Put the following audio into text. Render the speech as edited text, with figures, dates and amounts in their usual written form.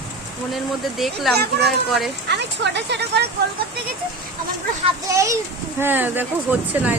ফোনের মধ্যে দেখলাম কিভাবে করে। আমি ছোট ছোট করে গোল করতে গেছি, আমার পুরো হাতেই। হ্যাঁ দেখো হচ্ছে না।